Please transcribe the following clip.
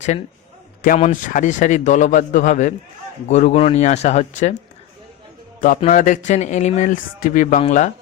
কেমন সারি সারি দলবদ্ধভাবে গরুগুলো নিয়ে আসা হচ্ছে। তো আপনারা দেখছেন এলিমেন্টস টিভি বাংলা।